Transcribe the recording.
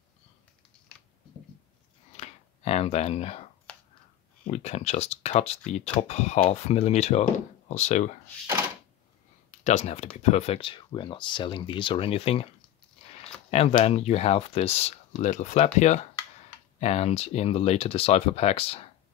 And then we can just cut the top half millimeter or so. Doesn't have to be perfect, we're not selling these or anything. And then you have this little flap here, and in the later Decypher packs,